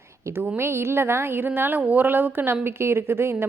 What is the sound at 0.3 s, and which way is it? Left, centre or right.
Speech, right.